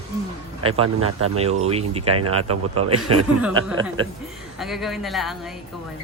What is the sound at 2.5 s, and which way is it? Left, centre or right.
Speech, right.